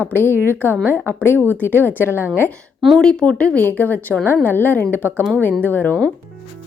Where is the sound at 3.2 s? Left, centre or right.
Centre.